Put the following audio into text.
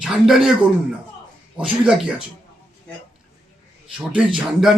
ঝান্ডা নিয়ে করুন না, অসুবিধা কি আছে? সঠিক ঝান্ডা।